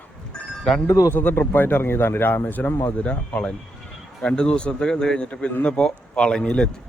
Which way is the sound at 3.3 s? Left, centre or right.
Centre.